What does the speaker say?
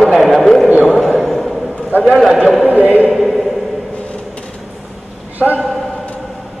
Cái này là biết nhiều lắm. Tam giới là dục cái gì? Sắc.